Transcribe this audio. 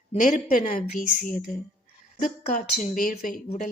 நெருப்பென வீசியது. சுடுகாற்றின் வேர்வை உடல்.